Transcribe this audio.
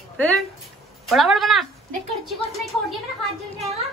फिर फटाफट बना। देख करची को उसमें छोड़ दिया, मेरा हाथ जल जाएगा।